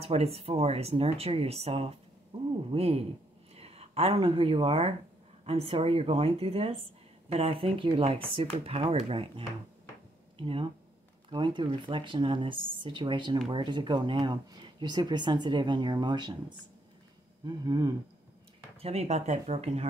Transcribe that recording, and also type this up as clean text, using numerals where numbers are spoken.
What it's for, is nurture yourself. Ooh-wee. I don't know who you are. I'm sorry you're going through this, but I think you're like super powered right now. You know, going through reflection on this situation and where does it go now? You're super sensitive on your emotions. Mm-hmm. Tell me about that broken heart.